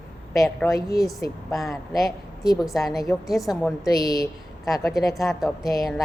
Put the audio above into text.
820 บาท และที่ปรึกษานายกเทศมนตรีค่ะก็จะได้ค่าตอบแทน